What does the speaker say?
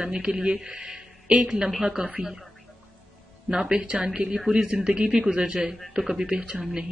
के लिए एक लम्हा काफी है। ना पहचान के लिए पूरी जिंदगी भी गुजर जाए तो कभी पहचान नहीं।